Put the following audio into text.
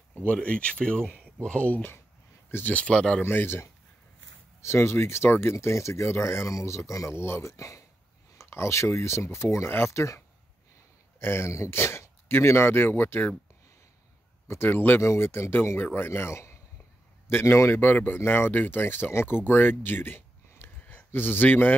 What each field will hold is just flat out amazing. As soon as we start getting things together, our animals are going to love it. I'll show you some before and after and give you an idea of what they're living with and dealing with right now. Didn't know any better, but now I do, thanks to Uncle Greg Judy. This is Z-Man.